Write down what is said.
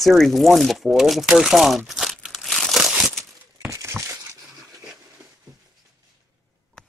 Series 1 before. This is the first time.